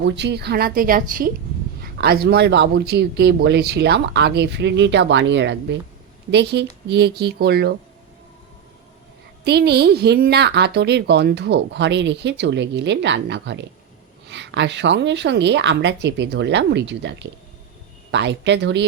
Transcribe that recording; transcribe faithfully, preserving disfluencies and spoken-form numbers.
বাবুর্চিখানাতে যাচ্ছি। আজমল বাবুর্চিকে বলেছিলাম আগে ফিরনিটা বানিয়ে রাখবে, দেখি গিয়ে কি করলো। তিনি হিন্না আতরের গন্ধ ঘরে রেখে চলে গেলেন রান্নাঘরে, আর সঙ্গে সঙ্গে আমরা চেপে ধরলাম রিজুদাকে। পাইপটা ধরিয়ে।